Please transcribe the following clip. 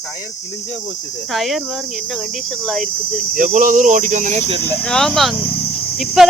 Tyre கிழிஞ்சே போச்சு. Tyre பாருங்க என்ன கண்டிஷன்ல ஆயிருக்குது. எவ்வளவு தூரம் ஓட்டிட்டு வந்தனே தெரியல. ஆமாங்க, இப்ப.